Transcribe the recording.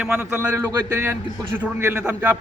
नियमानं चालणारे लोक आहेत, त्यांनी आणखी पक्ष सोडून गेले नाहीत. आमच्या.